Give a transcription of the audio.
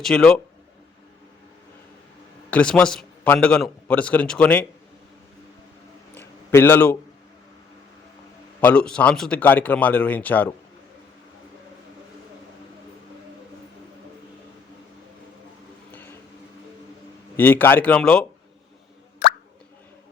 చర్చిలో క్రిస్మస్ పండుగను పురస్కరించుకొని పిల్లలు పలు సాంస్కృతిక కార్యక్రమాలు నిర్వహించారు. ఈ కార్యక్రమంలో.